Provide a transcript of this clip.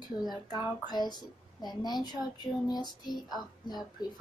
To the Gauchocracy, the natural geniusity of the.